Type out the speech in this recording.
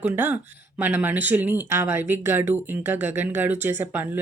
కాకుండా మన మనుషుల్ని ఆ వైవిక్ గాడు ఇంకా గగన్ గాడు చేసే పనులు.